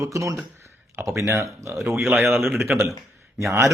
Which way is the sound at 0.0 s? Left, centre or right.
Right.